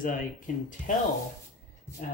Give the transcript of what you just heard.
I can tell,